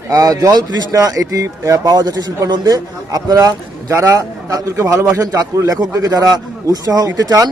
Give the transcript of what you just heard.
জল তৃষ্ণা এটি পাওয়া যাচ্ছে শিল্পানন্দে। আপনারা যারা চাঁদপুরকে ভালোবাসেন, চাঁদপুরের লেখকদেরকে যারা উৎসাহ দিতে চান।